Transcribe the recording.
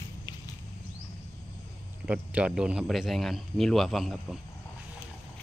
รถจอดโดนครับ บ่ได้ใช้งาน มีรั้วพร้อมครับผม